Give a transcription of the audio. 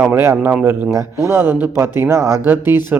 அண்ணாமலை இருங்க. மூணாவது வந்து பார்த்தீங்கன்னா அகத்தீஸ்வரர்.